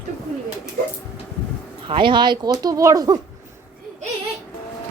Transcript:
হায় হায়, কত বড়! এই এই।